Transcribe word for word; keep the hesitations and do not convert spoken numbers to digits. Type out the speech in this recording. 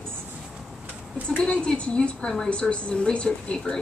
It's a good idea to use primary sources in research papers.